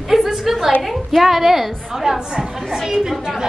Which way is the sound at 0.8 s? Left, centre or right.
Centre.